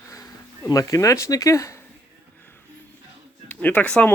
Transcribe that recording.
Накінечники. І так само.